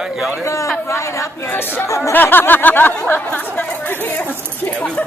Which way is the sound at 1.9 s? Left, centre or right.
Left.